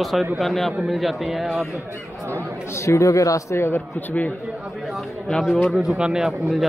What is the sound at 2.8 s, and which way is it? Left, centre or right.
Speech, left.